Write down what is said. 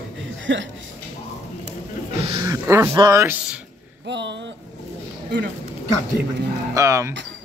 Reverse. Uno. God damn it.